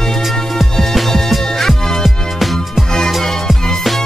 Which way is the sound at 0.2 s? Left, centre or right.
Centre.